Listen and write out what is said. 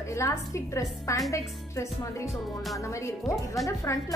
Elastic dress, spandex dress மாதிரி சொல்லுவோம்ல, அந்த மாதிரி இருக்கும். இது வந்து ஃப்ரண்ட்ல